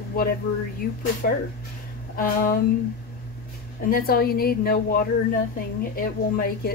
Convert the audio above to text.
Whatever you prefer. And that's all you need, no water, nothing. It will make it.